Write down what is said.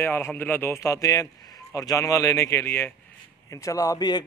अल्हम्दुलिल्लाह दोस्त आते हैं और जानवर लेने के लिए। इंशाल्लाह आप भी एक।